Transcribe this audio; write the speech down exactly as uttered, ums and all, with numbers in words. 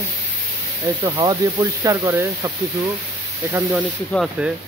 এই তো হাওয়া দিয়ে পরিষ্কার করে সবকিছু। এখান দিয়ে অনেক কিছু আছে।